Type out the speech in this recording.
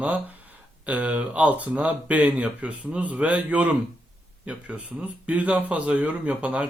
Altına beğeni yapıyorsunuz ve yorum yapıyorsunuz. Birden fazla yorum yapan